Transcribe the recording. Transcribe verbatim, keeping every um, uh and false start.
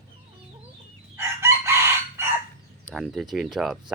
ท่านที่ชื่นชอบ